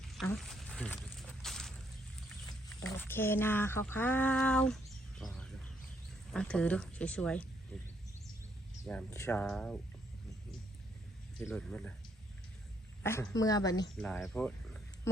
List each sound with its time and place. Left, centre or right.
0.0 s a sound: centre
2.6 s a woman's voice: centre
7.7 s wild animals: centre
8.9 s a woman's voice: centre
11.3 s a woman's voice: centre
13.0 s speech: centre
14.0 s cricket: centre